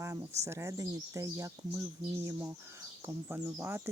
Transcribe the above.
Всередині те, як ми вміємо компонувати.